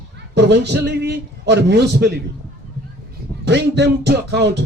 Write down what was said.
Provincially وی اور میونسپلی we. Bring them to account.